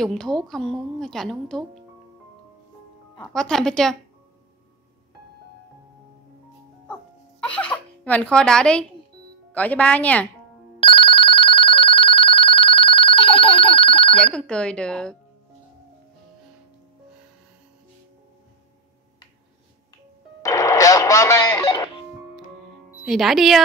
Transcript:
Dùng thuốc, không muốn cho anh uống thuốc. What temperature? Mình kho đã đi. Gọi cho ba nha. Vẫn còn cười được. Yes, mommy. Thì đã đi.